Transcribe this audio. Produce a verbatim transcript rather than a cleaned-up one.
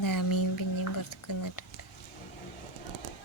മീൻ പിന്നെയും പുറത്തേക്ക് വന്നിട്ടുണ്ട്.